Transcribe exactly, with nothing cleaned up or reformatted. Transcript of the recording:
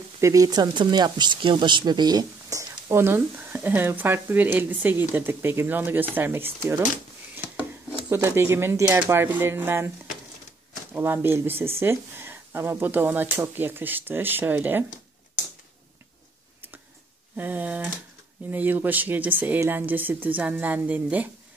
Bebeği tanıtımını yapmıştık, yılbaşı bebeği. Onun farklı bir elbise giydirdik Begüm'le. Onu göstermek istiyorum. Bu da Begüm'ün diğer Barbie'lerinden olan bir elbisesi. Ama bu da ona çok yakıştı. Şöyle. Ee, yine yılbaşı gecesi eğlencesi düzenlendiğinde.